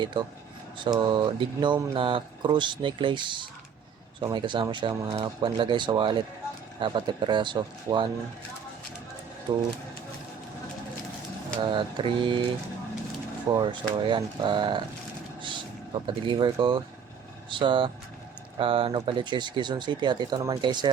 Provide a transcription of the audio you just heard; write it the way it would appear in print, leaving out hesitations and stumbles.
Ito. So, Dignum na cruise necklace. So, may kasama siya mga panlagay sa wallet. Apat na piraso. 1, 2, 3, 4. So, ayan. Papadeliver ko sa Novaliches, Quezon City. At ito naman kay Sir.